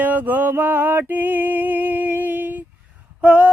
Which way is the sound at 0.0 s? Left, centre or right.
Right.